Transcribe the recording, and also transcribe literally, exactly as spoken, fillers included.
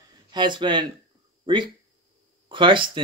Has been requesting.